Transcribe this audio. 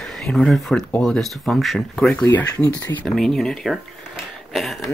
In order for all of this to function correctly, you actually need to take the main unit here and